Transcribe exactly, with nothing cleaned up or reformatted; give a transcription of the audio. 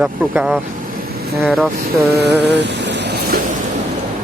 Fluka roz...